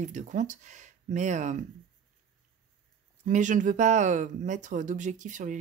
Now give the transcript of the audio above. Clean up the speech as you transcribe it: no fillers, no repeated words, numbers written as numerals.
Livre de compte. Mais je ne veux pas mettre d'objectif sur les